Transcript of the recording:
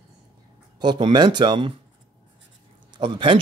Plus momentum of the pendulum.